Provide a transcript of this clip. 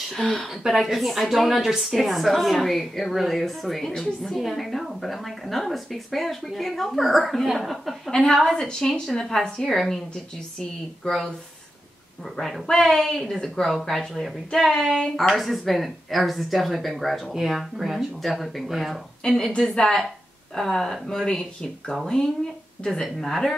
But I can't, I don't understand. It's so sweet. It really is sweet. Interesting. I know, but I'm like, none of us speak Spanish. We can't help her. Yeah. And how has it changed in the past year? I mean, did you see growth right away? Does it grow gradually every day? Ours has definitely been gradual. Yeah, gradual. Definitely been gradual. And does that motivate you to keep going? Does it matter?